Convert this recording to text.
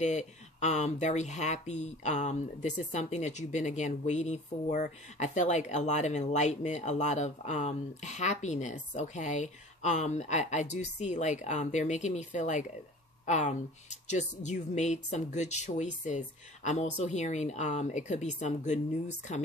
Very happy. This is something that you've been, again, waiting for. I feel like a lot of enlightenment, a lot of happiness. Okay. I do see like they're making me feel like just you've made some good choices. I'm also hearing it could be some good news coming.